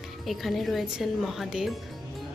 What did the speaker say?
এখানে রয়েছেন মহাদেব।